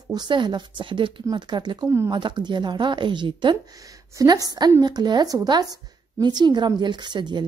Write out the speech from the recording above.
وسهلة في التحضير كما ذكرت لكم، المذاق ديالها رائع جدا. في نفس المقلاة وضعت 200 غرام ديال الكفتة ديال.